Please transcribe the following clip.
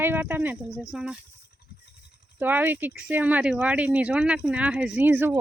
આવ્યા હતા ને તો જે સોના. તો આવી કંઈક છે અમારી વાડીની રોનક ને આ હે ઝીંઝવો.